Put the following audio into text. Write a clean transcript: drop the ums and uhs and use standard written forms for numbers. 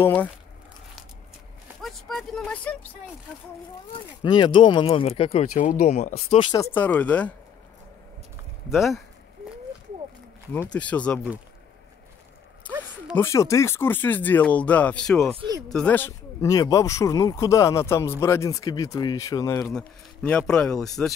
Дома. Хочешь папину машину посмотреть, какой у него номер? Не, дома номер какой у тебя у дома? 162, да? Да? Не помню. Ну, ты все забыл. Ну все, ты экскурсию сделал, да, все. Ты знаешь, не, баба Шура, ну куда она там с Бородинской битвой еще, наверное, не оправилась. Зачем?